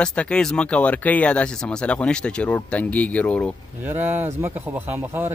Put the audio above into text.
مرسته کوي، ځمکه ورکوي یا داسې څه مسله خو نشته چې روډ تنګېږي ورو ورو؟ یاره ځمکه خو به خامخا.